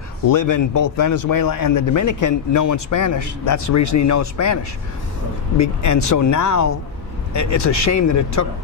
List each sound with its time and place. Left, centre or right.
0.3 s a man's voice: left
5.6 s a man's voice: left